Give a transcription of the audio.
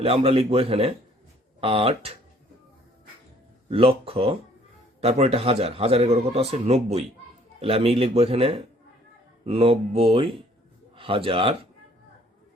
তাহলে আমরা লিখবো এখানে 8 লক্ষ, তারপর এটা হাজার, হাজারের ঘরে কত আছে? 90। তাহলে আমি লিখবো এখানে 90,000।